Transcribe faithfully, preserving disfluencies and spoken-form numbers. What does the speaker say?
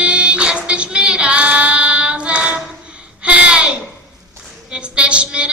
Jesteśmy razem. Hej! Jesteśmy.